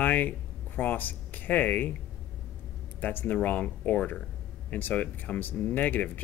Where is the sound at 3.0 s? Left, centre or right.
Left.